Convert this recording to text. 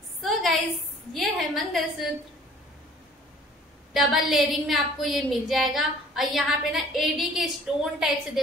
So guys, ये है mangalsutra, double layering में आपको ये मिल जाएगा। और यहाँ पे ना एडी के स्टोन टाइप से।